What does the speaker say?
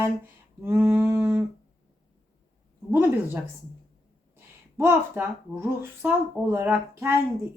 Bunu bileceksin. Bu hafta ruhsal olarak kendi